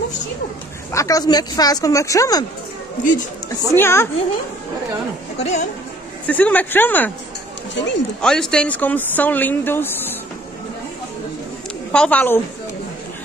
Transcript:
Aquelas mulheres que fazem, como é que chama? Vídeo. Assim, ó. Uhum. Coreano. É coreano. Você sabe como é que chama? Achei lindo. Olha os tênis como são lindos. Qual o valor?